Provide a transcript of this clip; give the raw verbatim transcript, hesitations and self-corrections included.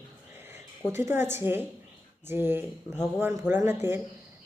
কথিত আছে যে ভগবান ভোলানাথের।